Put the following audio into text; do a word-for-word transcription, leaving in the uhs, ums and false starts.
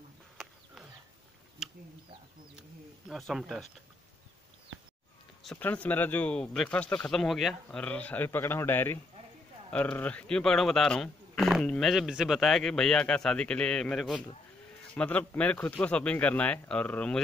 Awesome taste. So friends, मेरा जो breakfast तो ख़त्म हो गया और अभी पकड़ा हूँ डायरी। और क्यों पकड़ा हूँ बता रहा हूँ। मैं जब इसे बताया कि भैया का शादी के लिए मेरे को मतलब मेरे खुद को शॉपिंग करना है और मुझे।